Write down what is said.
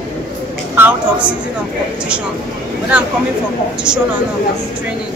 Out of season of competition, whether I'm coming for competition or not, I'm training.